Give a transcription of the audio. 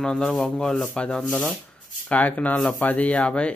100, ఒంగోలులో 1000, కాకినాడలో 1050.